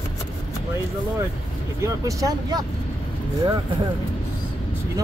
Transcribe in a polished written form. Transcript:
Praise the Lord. If you're a Christian, yeah. Yeah. You know.